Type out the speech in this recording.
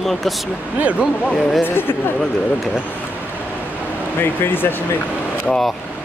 Marcus. We need to run, Yeah, I don't care. Mate, training session, mate. Oh.